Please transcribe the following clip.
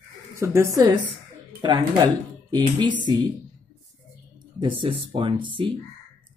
So this is triangle ABC. This is point C.